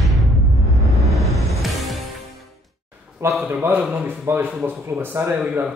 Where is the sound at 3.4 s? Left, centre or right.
Right.